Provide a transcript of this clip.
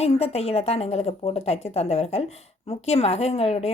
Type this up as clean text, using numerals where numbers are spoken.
இந்த தையலை தான் எங்களுக்கு போட்டு தைச்சு தந்தவர்கள். முக்கியமாக எங்களுடைய